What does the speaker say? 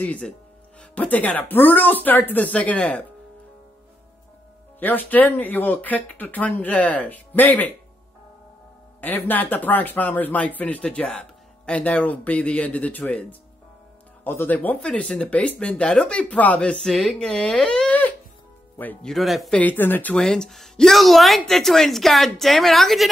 Season. But they got a brutal start to the second half. Houston, you will kick the Twins' ass. Maybe. And if not, the Bronx Bombers might finish the job. And that'll be the end of the Twins. Although they won't finish in the basement, that'll be promising, eh? Wait, you don't have faith in the Twins? You like the Twins, goddammit! How could you